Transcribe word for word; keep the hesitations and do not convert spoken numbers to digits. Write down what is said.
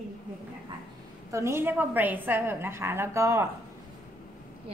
นิดหนึ่งนะคะ ตัวนี้เรียกว่า bracer นะคะ แล้วก็